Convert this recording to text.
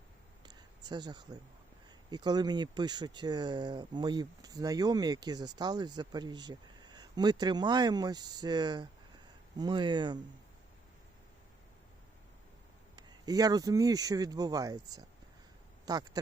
Це жахливо. І коли мені пишуть мої знайомі, які зостались в Запоріжжі, ми тримаємось, ми. І я розумію, що відбувається. Так,